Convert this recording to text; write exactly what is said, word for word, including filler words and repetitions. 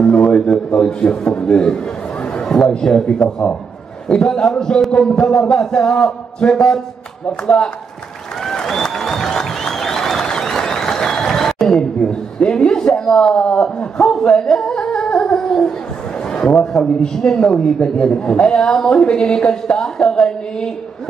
الوالد يقدر يمشي يخطب ليه. الله يشافيك الخا. إذا نرجع لكم دابا ربع ساعة تصفيقات نطلع. Nerveux. Nerveux زعما خوفان. واخا وليدي، شنو الموهبة ديالك؟ أنا الموهبة ديالي كنشطح، كنغني.